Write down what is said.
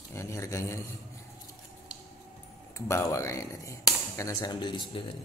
Ya, ini harganya ke bawah kayaknya tadi, karena saya ambil di situ tadi.